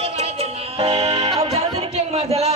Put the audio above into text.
अब जानते नहीं केंग मार जाला।